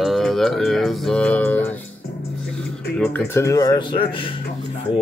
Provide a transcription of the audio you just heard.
That is, we will continue our search for.